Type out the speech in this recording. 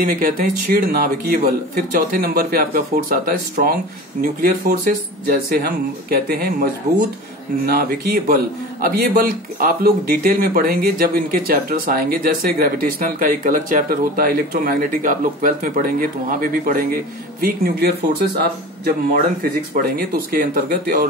में कहते हैं क्षीण नाभिकीय बल। फिर चौथे नंबर पे आपका फोर्स आता है strong nuclear forces, जैसे हम कहते हैं मजबूत नाभिकीय बल। अब ये बल आप लोग डिटेल में पढ़ेंगे जब इनके चैप्टर्स आएंगे, जैसे ग्रेविटेशनल का एक अलग चैप्टर होता है, इलेक्ट्रोमैग्नेटिक आप लोग 12th में पढ़ेंगे तो वहां पे भी पढ़ेंगे, weak nuclear forces आप जब मॉडर्न फिजिक्स पढ़ेंगे तो उसके अंतर्गत और।